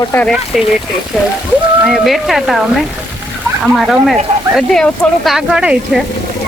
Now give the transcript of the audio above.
Water activity છે. અહીંયા બેઠા હતા અમે, આમાં રમે. હજી થોડુંક આગળ છે.